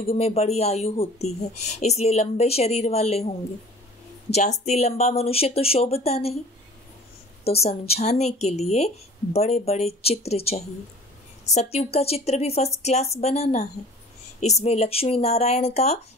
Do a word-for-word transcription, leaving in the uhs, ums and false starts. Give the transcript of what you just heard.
में बड़ी आयु होती है, इसलिए लंबे शरीर वाले होंगे। जास्ती लंबा मनुष्य तो शोभता नहीं। तो समझाने के लिए बड़े बड़े चित्र चाहिए। सतयुग का चित्र भी फर्स्ट क्लास बनाना है। इसमें लक्ष्मी नारायण का।